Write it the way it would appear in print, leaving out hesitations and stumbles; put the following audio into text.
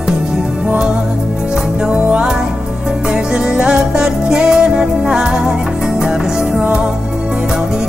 If you want to know why, there's a love that cannot lie. Love is strong, it only.